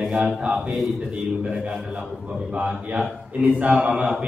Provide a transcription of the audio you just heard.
ගන්නට අපේ හිත දියුණු කරගන්න ලැබපු විභාගයක්. ඒ නිසා මම අපේ